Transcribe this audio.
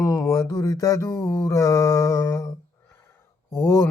దురితదూరా. ఓం.